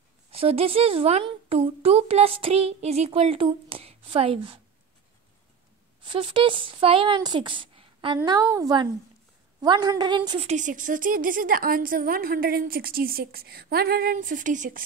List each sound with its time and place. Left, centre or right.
0.3 s speech: right
6.0 s a woman's voice: right